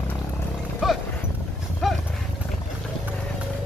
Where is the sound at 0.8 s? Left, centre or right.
Centre.